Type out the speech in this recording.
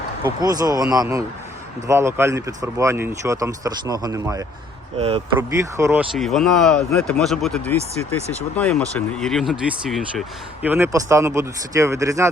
По кузову вона, ну, два локальні підфарбування, нічого там страшного немає. Пробіг хороший, і вона, знаєте, може бути 200 тисяч в одної машини і рівно 200 в іншої. І вони по стану будуть суттєво відрізнятися.